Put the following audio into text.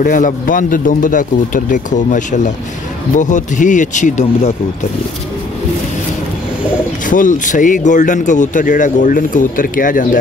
वाला बंद दुम्ब का कबूतर देखो माशाल्लाह, बहुत ही अच्छी दुम्ब का कबूतर जी, फुल सही गोल्डन कबूतर, जेड़ा गोल्डन कबूतर किया जाता।